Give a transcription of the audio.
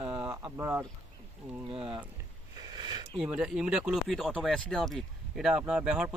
আপনার ইমিডাক্লোপিড অথবা অ্যাসিডামাপিড এটা আপনারা ব্যবহার।